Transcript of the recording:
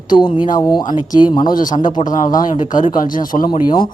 முத்துவும் மீனாவும் அன்னைக்கு மனோஜை சண்டை போட்டதுனால தான் என்னுடைய கரு காலேஜ் நான் சொல்ல முடியும்.